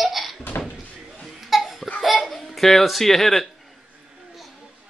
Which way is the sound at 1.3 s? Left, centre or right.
Centre.